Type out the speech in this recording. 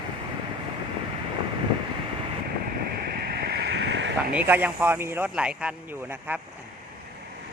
ฝั่งนี้ก็ยังพอมีรถหลายคันอยู่นะครับ